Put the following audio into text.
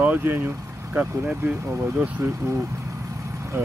Rađenju, kako ne bi došli u